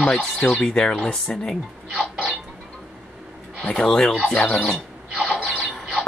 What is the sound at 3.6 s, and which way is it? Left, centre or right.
Speech, centre.